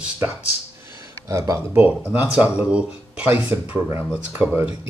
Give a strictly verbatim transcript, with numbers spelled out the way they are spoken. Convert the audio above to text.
Stats about the board. And that's our little Python program that's covered.